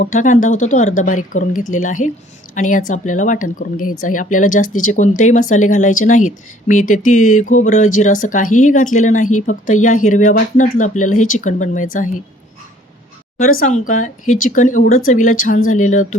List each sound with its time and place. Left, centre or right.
0.0 s speech: left
13.5 s speech: left